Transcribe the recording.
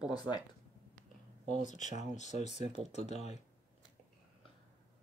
As that? Why was the challenge so simple today?